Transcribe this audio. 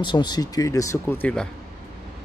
Sont situées de ce côté-là.